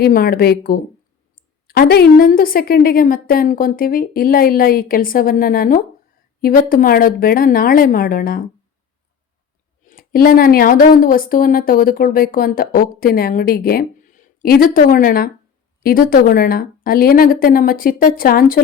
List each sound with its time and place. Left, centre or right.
0.0 s speech: left
9.8 s speech: left